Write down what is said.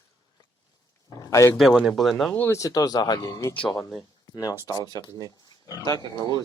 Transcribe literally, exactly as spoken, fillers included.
А якби вони були на вулиці, то взагалі нічого не, не осталося б з них. Так як на вулиці.